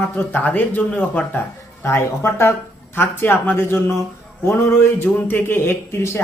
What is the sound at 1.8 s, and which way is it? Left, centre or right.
A man's voice, left.